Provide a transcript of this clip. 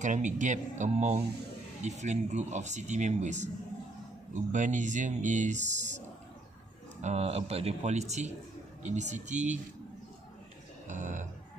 Economic gap among different group of city members. Urbanism is about the politics in the city.